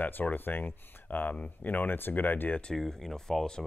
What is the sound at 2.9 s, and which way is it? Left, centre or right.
Speech, centre.